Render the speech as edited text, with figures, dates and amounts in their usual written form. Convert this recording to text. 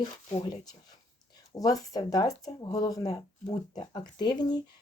Поглядів. У вас все вдасться, головне, будьте активні.